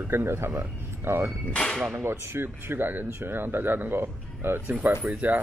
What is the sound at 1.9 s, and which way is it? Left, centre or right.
Speech, right.